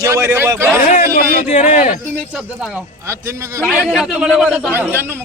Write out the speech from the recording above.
अरे बबलू दे रे. तुम्ही एक शब्द सांगा. 95.